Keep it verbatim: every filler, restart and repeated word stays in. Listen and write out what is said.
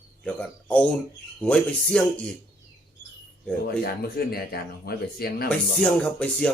แล้วก็เอาหวยไปเสี่ยงอีกเออไป โอ้อาจารย์เมื่อคืนเนี่ยอาจารย์เอาหวยไปเสี่ยงน้ำ ไปเสี่ยงครับไปเสี่ยง